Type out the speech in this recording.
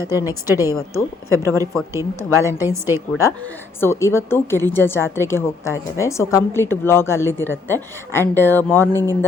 ಜಾತ್ರೆ next day ಇವತ್ತು February 14 Valentine's day ಕೂಡ. ಸೊ ಇವತ್ತು ಕೆಲಿಂಜ ಜಾತ್ರೆಗೆ ಹೋಗ್ತಾ ಇದ್ದೇವೆ. So complete vlog ಅಲ್ಲಿದಿರುತ್ತೆ. And ಮಾರ್ನಿಂಗಿಂದ.